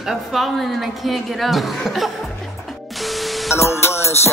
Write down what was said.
I've fallen and I can't get up.